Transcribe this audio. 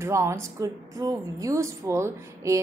Drones could prove useful in